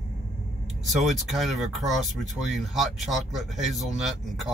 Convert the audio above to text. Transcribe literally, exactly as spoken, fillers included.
So it's kind of a cross between hot chocolate, hazelnut, and coffee.